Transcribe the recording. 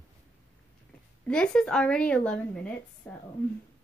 This is already 11 minutes, so.